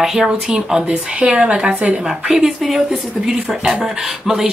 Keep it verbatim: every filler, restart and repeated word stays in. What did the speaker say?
My hair routine on this hair. Like I said in my previous video, this is the Beauty Forever Malaysia.